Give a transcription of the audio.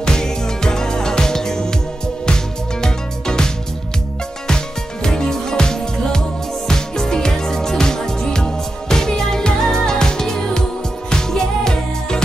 Being around you. When you hold me close, it's the answer to my dreams. Baby, I love you, yeah.